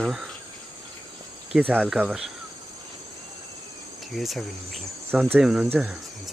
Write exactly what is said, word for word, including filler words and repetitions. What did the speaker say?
के छ हालखबर? ठिकै छ भन्नुपर्छ। सन्चै हुनुहुन्छ?